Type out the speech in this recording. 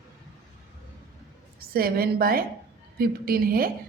7/15 हे.